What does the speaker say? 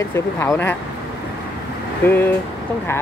เสือภูเขานะฮะ คือต้องถาม